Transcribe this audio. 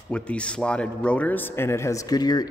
with these slotted rotors, and it has Goodyear